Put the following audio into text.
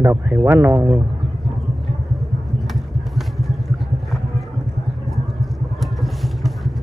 Độc này quá non luôn.